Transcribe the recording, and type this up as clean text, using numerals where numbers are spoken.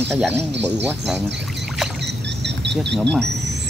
Cá dẫn bự quá trời nè. Chết ngủm à.